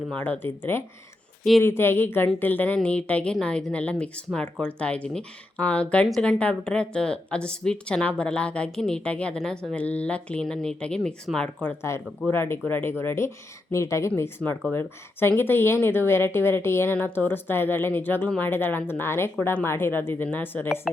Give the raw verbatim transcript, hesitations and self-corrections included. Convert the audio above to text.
ಮಾಡೋದಿದ್ದರೆ ಈ ರೀತಿಯಾಗಿ ಗಂಟಿಲ್ದೇ ನೀಟಾಗಿ ನಾನು ಇದನ್ನೆಲ್ಲ ಮಿಕ್ಸ್ ಮಾಡ್ಕೊಳ್ತಾ ಇದ್ದೀನಿ. ಗಂಟು ಗಂಟಾಗ್ಬಿಟ್ರೆ ಅದು ಸ್ವೀಟ್ ಚೆನ್ನಾಗಿ ಬರೋಲ್ಲ. ಹಾಗಾಗಿ ನೀಟಾಗಿ ಅದನ್ನು ಎಲ್ಲ ಕ್ಲೀನಾಗಿ ನೀಟಾಗಿ ಮಿಕ್ಸ್ ಮಾಡ್ಕೊಳ್ತಾ ಇರಬೇಕು. ಗುರಾಡಿ ಗುರಾಡಿ ಗುರಾಡಿ ನೀಟಾಗಿ ಮಿಕ್ಸ್ ಮಾಡ್ಕೋಬೇಕು. ಸಂಗೀತ ಏನಿದು ವೆರೈಟಿ ವೆರೈಟಿ ಏನೇನೋ ತೋರಿಸ್ತಾ ಇದ್ದಾಳೆ, ನಿಜವಾಗ್ಲೂ ಮಾಡಿದಾಳೆ ಅಂತ ನಾನೇ ಕೂಡ ಮಾಡಿರೋದು ಇದನ್ನು. ಸೊ ರೆಸಿ.